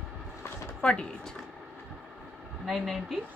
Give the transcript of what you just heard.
48, 990.